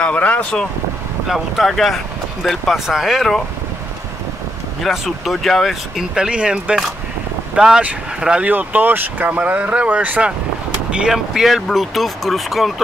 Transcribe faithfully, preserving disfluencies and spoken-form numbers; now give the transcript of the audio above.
Abrazo, la butaca del pasajero. Mira sus dos llaves inteligentes, dash, radio touch, cámara de reversa, guía en piel, Bluetooth, cruise control.